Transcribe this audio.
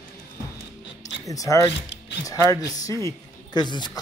It's hard to see because it's